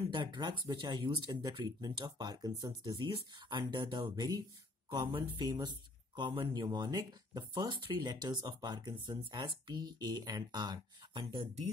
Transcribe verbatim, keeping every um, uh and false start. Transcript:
The drugs which are used in the treatment of Parkinson's disease under the very common famous common mnemonic, the first three letters of Parkinson's as P, A and R. Under these